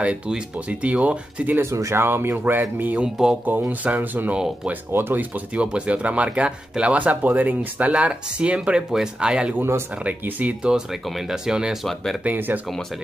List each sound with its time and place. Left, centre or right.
0.0 s speech: centre
1.6 s speech: right
2.0 s speech: right
5.3 s speech: right
9.6 s speech: right
10.0 s speech: right
10.7 s speech: centre
11.8 s speech: centre
12.2 s speech: right